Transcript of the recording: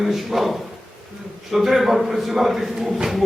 Ночував, што треба працювати клуб.